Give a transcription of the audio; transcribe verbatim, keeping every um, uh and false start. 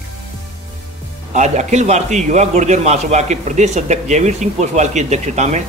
आज अखिल भारतीय युवा गुर्जर महासभा के प्रदेश अध्यक्ष जयवीर सिंह पोसवाल की अध्यक्षता में।